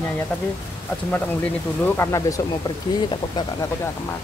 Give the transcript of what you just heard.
Ya, tapi cuma tak mau beli ini dulu karena besok mau pergi, takut nggak kemakan.